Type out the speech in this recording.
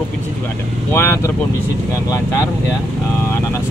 Provinsi juga ada. Semua terkondisi dengan lancar ya. Anak-anak.